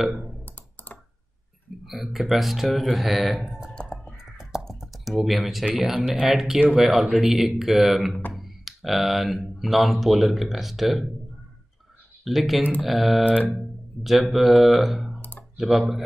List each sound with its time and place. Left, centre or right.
1.9 s speech: centre
3.4 s a sound: centre
3.7 s crow: centre
4.4 s crow: centre
4.7 s speech: centre
12.3 s speech: centre
13.2 s speech: left
14.0 s speech: centre